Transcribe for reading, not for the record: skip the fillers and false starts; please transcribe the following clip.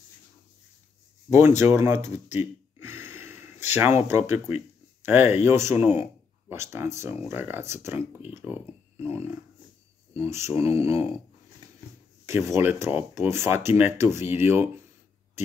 Buongiorno a tutti, siamo proprio qui. Io sono abbastanza un ragazzo tranquillo, non sono uno che vuole troppo, infatti metto video.